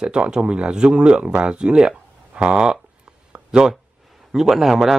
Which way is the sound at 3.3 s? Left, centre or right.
Centre.